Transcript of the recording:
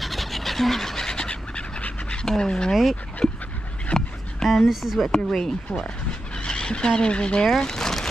All right. And this is what they're waiting for. Put that over there.